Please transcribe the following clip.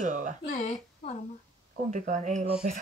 Niin, varmaan. Kumpikaan ei lopeta.